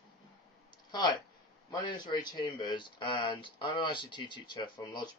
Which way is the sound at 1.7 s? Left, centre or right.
Centre.